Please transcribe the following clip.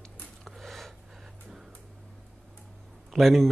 Lining.